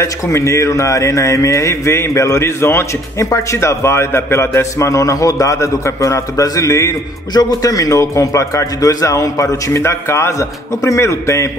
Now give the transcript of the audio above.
Atlético Mineiro na Arena MRV em Belo Horizonte, em partida válida pela 19ª rodada do Campeonato Brasileiro. O jogo terminou com um placar de 2-1 para o time da casa. No primeiro tempo,